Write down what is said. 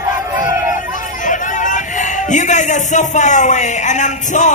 You guys are so far away, and I'm told.